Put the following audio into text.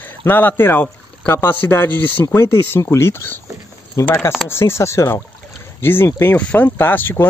Na lateral, capacidade de 55 litros, embarcação sensacional. Desempenho fantástico.